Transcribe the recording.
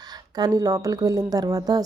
కానీ లోపలికి వెళ్ళిన తర్వాత.